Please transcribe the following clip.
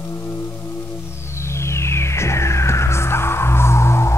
(no speech)